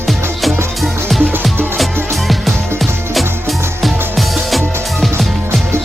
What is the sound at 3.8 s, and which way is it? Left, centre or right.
Music, centre.